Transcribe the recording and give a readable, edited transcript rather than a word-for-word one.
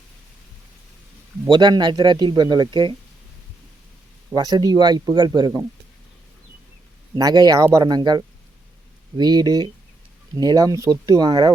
புதன் நட்சத்திரத்தில் பிறந்தவர்களுக்கு வசதி வாய்ப்புகள் பெருகும். நகை ஆபரணங்கள், வீடு, நிலம், சொத்து வாங்குகிற.